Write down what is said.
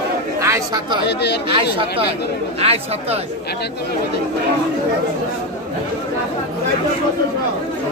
আয় 27, আয় 27, আয় 27।